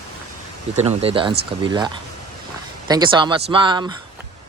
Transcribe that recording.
Dito naman tayo daan sa kabila. Thank you so much, ma'am.